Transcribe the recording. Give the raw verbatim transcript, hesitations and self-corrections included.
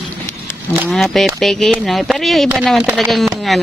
Mga napepeke yun, no? Pero yung iba naman talagang ano,